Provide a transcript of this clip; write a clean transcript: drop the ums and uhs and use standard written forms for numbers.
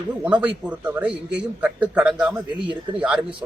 உணவை பொறுத்தவரை எங்கேயும் கட்டுக்கடங்காம வெளி இருக்குன்னு யாருமே.